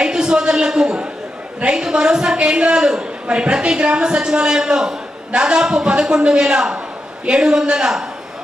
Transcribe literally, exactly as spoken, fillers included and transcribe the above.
రైతు సోదరులకు రైతు భరోసా కేంద్రాలు మరి ప్రతి గ్రామ సచివాలయంలో దాదాపు పదకొండు వేల ఏడు వందల.